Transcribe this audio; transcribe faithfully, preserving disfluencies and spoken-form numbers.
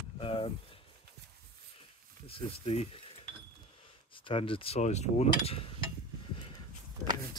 Um, this is the standard sized walnut, and